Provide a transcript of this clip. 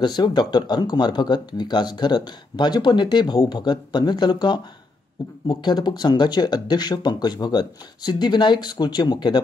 नगरसेवक डॉक्टर अरुणकुमार भगत, विकास घरत, भाजप नेते भाऊ भगत, पनवेल तालुका मुख्याध्यापक संघाचे अध्यक्ष पंकज भगत, सिद्धिविनायक स्कूलचे मुख्याध्यापक.